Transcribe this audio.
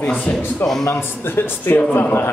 Vi 16, men Stefan är här.